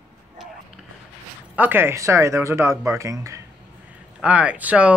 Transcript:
Okay, sorry, there was a dog barking. Alright, so